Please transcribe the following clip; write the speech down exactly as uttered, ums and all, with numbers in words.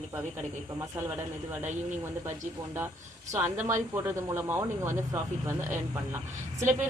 கண்டிப்பாகவே கிடைக்கும். இப்போ மசால் வடை, மெது வடை, ஈவினிங் வந்து பஜ்ஜி, போண்டா, ஸோ அந்த மாதிரி போடுறது மூலமாகவும் நீங்கள் வந்து ப்ராஃபிட் வந்து ஏர்ன் பண்ணலாம். சில பேர்.